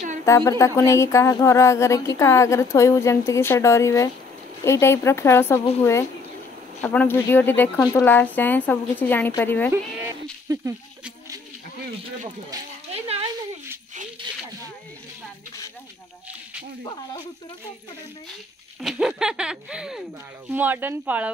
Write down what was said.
ତାପରେ ତାକୁ ନେଇକି କାହା ଘର ଆଗରେ କି କାହା ଆଗରେ ଥୋଇବୁ, ଯେମିତିକି ସେ ଡରିବେ। ଏଇ ଟାଇପ୍ର ଖେଳ ସବୁ ହୁଏ। ଆପଣ ଭିଡ଼ିଓଟି ଦେଖନ୍ତୁ ଲାଷ୍ଟ ଯାଏଁ, ସବୁ କିଛି ଜାଣିପାରିବେ। ମଡର୍ନ ପାଳ।